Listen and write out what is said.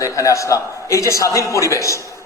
এখানে আসলাম। এই যে স্বাধীন পরিবেশ।